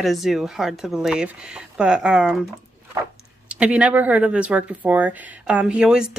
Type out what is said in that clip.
A zoo, hard to believe. But if you never heard of his work before, he always